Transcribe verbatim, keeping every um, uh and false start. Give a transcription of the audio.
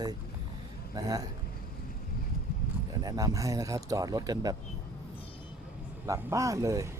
ย นะฮะ เดี๋ยวแนะนำให้นะครับ จอดรถกันแบบ หลังบ้านเลย